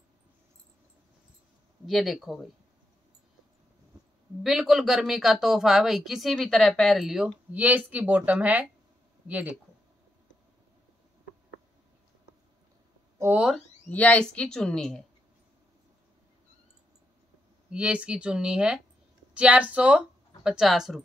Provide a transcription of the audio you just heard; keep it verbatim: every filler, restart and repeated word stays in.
ये देखो भाई, बिल्कुल गर्मी का तोहफा है भाई, किसी भी तरह पहन लियो। ये इसकी बॉटम है, ये देखो, और यह इसकी चुन्नी है, ये इसकी चुन्नी है, चार सौ पचास रुपये।